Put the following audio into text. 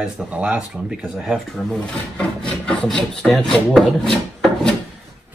Than the last one because I have to remove some substantial wood.